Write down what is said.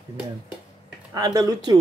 Ini ada lucu.